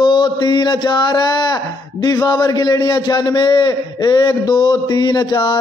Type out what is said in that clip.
2 3 4 है। दिसावर की लेनी है 96, 1 2 3 4।